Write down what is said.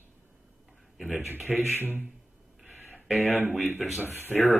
in education, and there's a therapy.